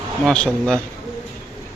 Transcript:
মাশাআল্লাহ।